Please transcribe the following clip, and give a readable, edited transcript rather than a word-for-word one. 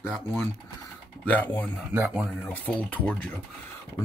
That one, that one, that one, and it'll fold towards you.